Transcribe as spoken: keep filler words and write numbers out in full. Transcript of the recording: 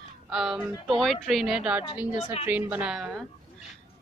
Toy train है, दार्जिलिंग जैसा train बनाया हुआ है।